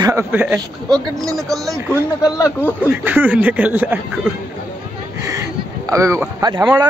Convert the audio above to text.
अबे। वो किडनी निकल रही, खून निकल रहा, खून। खून निकल रहा, खून। अबे हट हमारा।